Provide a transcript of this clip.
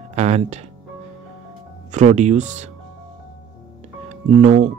and produce no